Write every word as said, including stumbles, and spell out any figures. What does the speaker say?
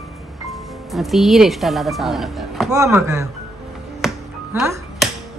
തീരെ ഇഷ്ടമല്ലാത്ത സാധനം. പോവാ മക്കളെ. ആ.